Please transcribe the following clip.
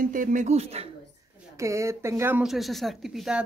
Me gusta que tengamos esas actividades.